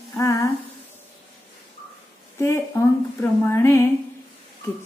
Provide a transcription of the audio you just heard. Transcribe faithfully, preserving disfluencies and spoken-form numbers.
આ તે અંક પ્રમાણે.